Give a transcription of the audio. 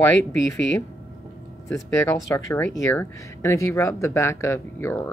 Quite beefy. It's this big old structure right here. And if you rub the back of your